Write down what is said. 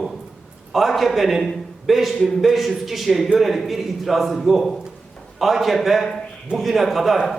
AKP'nin 5500 kişiye yönelik bir itirazı yok. AKP bugüne kadar